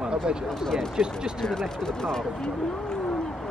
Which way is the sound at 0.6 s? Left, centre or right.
Centre.